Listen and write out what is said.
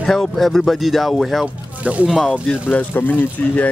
Help everybody that will help the Ummah of this blessed community here.